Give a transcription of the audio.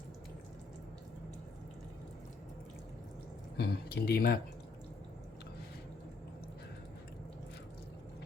กินดีมาก